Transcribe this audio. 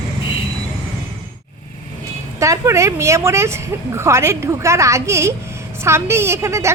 তারপরে মিয়ামোরের ঘরে ঢুকার আগেই সামনেই এখানে।